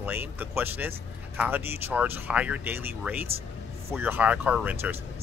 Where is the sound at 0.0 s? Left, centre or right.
Centre.